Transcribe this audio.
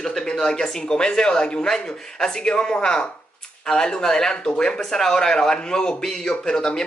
Lo estés viendo de aquí a 5 meses o de aquí a un año. Así que vamos a darle un adelanto. Voy a empezar ahora a grabar nuevos vídeos, pero también